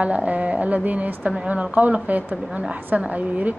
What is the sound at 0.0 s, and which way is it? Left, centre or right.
A woman's voice, right.